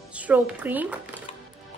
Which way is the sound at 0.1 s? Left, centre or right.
Centre.